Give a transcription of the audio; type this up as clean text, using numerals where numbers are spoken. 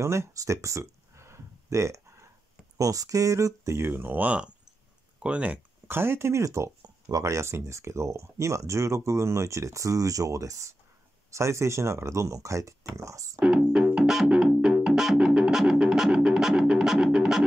よね、ステップ数。で、このスケールっていうのは、これね、変えてみるとわかりやすいんですけど、今16分の1で通常です。再生しながらどんどん変えていってみます。